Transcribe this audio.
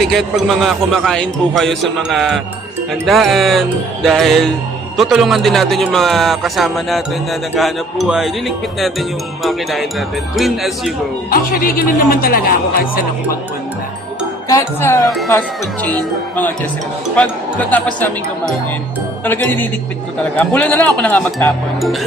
Kahit pag mga kumakain po kayo sa mga handaan, dahil tutulungan din natin yung mga kasama natin na naghahanap buhay, liligpit natin yung mga kinain natin. Clean as you go. Actually, ganun naman talaga ako kahit saan ako magpunta. Kahit sa fast food chain, mga Jessica, pag tapos namin kumain, talaga nililigpit ko talaga. Kulang na lang ako na nga magtapon.